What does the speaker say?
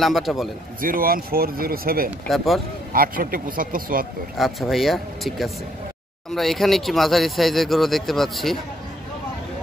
নাম্বারটা বলেন। 01407। তারপর? 68 75 74। আচ্ছা ভাইয়া, ঠিক আছে। আমরা এখানে একটি মাঝারি সাইজের গরু দেখতে পাচ্ছি।